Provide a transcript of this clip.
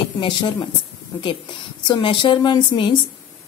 Measurements. Okay, so measurements means